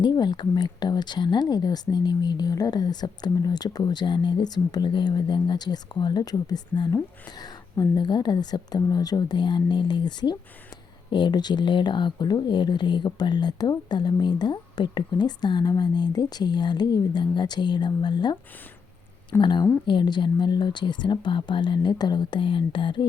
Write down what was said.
Welcome back to our channel. ఈరోజు నేను ఈ వీడియోలో రథసప్తమి రోజు పూజ అనేది సింపుల్గా ఏ విధంగా చేసుకోవాలో చూపిస్తున్నాను. ముందుగా రథసప్తమి రోజు ఉదయాన్నే లెగిసి 7 జిల్లేడు ఆకులు, 7 రేగు పళ్ళతో తల మీద పెట్టుకుని స్నానం అనేది చేయాలి. ఈ విధంగా చేయడం వల్ల మనం 7 జన్మల్లో చేసిన పాపాలన్నీ తొలగుతాయి అంటారు.